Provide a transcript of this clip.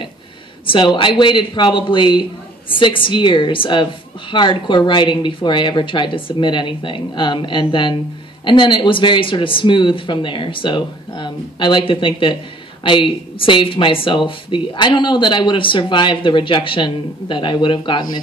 So I waited probably 6 years of hardcore writing before I ever tried to submit anything, and then it was very sort of smooth from there. So I like to think that I saved myself I don't know that I would have survived the rejection that I would have gotten.